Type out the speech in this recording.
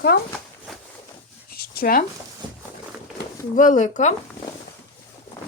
Ще велика.